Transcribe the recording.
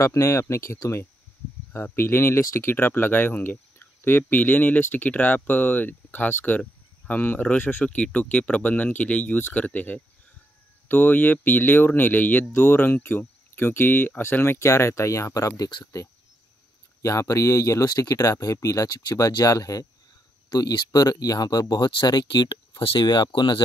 आपने अपने खेतों में पीले नीले स्टिकी ट्रैप लगाए होंगे। तो ये पीले नीले स्टिकी ट्रैप खासकर हम रसशोषक कीटों के प्रबंधन के लिए यूज़ करते हैं। तो ये पीले और नीले ये दो रंग क्यों? क्योंकि असल में क्या रहता है, यहाँ पर आप देख सकते हैं, यहाँ पर ये yellow sticky trap है, पीला चिपचिपा जाल है। तो इस पर यहाँ पर बहुत सारे कीट फंसे हुए आपको नज़र।